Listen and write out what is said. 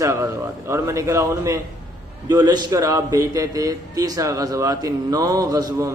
गज़वात, और मैं निकला उनमें जो लश्कर आप भेजते थे, 30 गज़वात, 9 गज़वों।